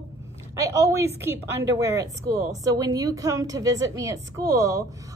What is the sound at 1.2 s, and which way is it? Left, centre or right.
A woman's voice, centre.